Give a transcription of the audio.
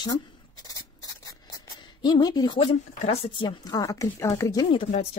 И мы переходим к красоте. Акригель мне этот нравится.